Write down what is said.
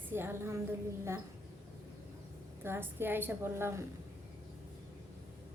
আলহামদুলিল্লাহ। তো আজকে আইসা পড়লাম।